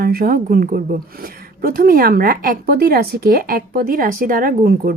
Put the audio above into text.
সহ গুণ করব। প্রথমেই আমরা একপদী রাশিকে একপদী রাশি দ্বারা গুণ করব।